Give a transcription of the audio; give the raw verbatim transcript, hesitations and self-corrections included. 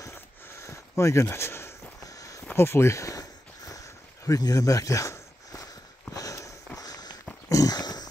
My goodness. Hopefully we can get him back down.